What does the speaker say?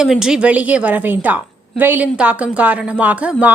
இன்றி வெளியே வர வேண்டாம். வெயிலின் தாக்கம் காரணமாக.